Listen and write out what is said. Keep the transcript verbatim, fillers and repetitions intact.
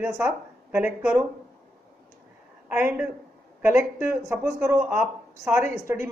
आप कलेक्ट करो। And collect, suppose करो आप सारे स्टडी।